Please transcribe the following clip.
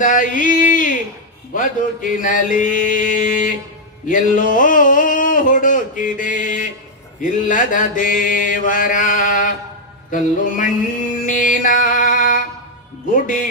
ಈ ಬದುಕಿನಲಿ ಎಲ್ಲೋ ಹುಡುಕಿದೆ ಇಲ್ಲದ ದೇವರ ಕಲ್ಲು ಮಣ್ಣಿನ ಗುಡಿ.